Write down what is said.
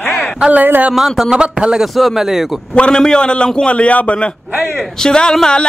Alla ilaah, maanta nabad ha laga soo maleego. Warnamiyoona lankunga liyaabana shidaal maa.